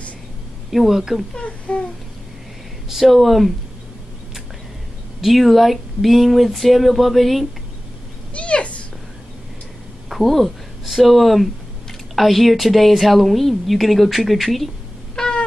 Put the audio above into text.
You're welcome. So, do you like being with Samuel Puppet Inc.? Yes. Cool. So, I hear today is Halloween. You gonna go trick-or-treating?